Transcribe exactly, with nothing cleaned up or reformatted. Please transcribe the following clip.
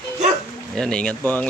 Ayan, ingat po ang